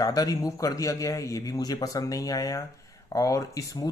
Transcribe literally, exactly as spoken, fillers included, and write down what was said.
ज़्यादा रिमूव कर दिया गया है, ये भी मुझे पसंद नहीं आया। और स्मूथ।